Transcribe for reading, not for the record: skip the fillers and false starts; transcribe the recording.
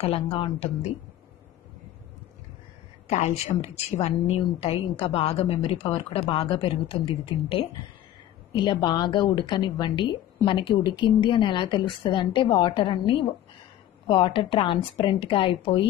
పుష్కలంగా ఉంటుంది. Calcium rich ఇవన్నీ ఉంటాయి. ఇంకా బాగా మెమరీ పవర్ కూడా బాగా పెరుగుతుంది ఇది తింటే. ఇలా బాగా ఉడకనివ్వండి. మనకి ఉడికింది అని ఎలా తెలుస్తుంది అంటే వాటర్ ట్రాన్స్పరెంట్గా అయిపోయి.